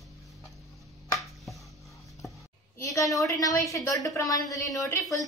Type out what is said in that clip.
ಈಗ ನೋಡ್ರಿ, ನಾವು ಇಷ್ಟು ದೊಡ್ಡ ಪ್ರಮಾಣದಲ್ಲಿ ನೋಡ್ರಿ ಫುಲ್.